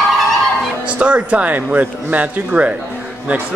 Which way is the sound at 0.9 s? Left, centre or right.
Centre.